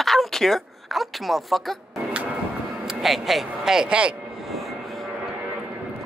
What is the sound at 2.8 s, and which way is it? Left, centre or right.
Speech, centre.